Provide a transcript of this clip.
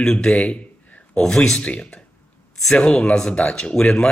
Людей вистояти. Це головна задача. Уряд має.